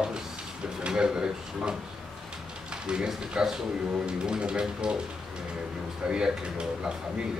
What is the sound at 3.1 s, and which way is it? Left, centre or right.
Speech, centre.